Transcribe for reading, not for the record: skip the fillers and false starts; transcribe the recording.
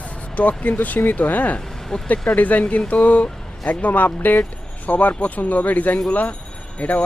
Stock কিন্তু সীমিত, হ্যাঁ, প্রত্যেকটা ডিজাইন কিন্তু একদম আপডেট, সবার পছন্দ হবে ডিজাইনগুলো। এটাও।